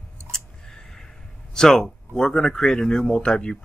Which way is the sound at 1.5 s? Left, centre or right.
Centre.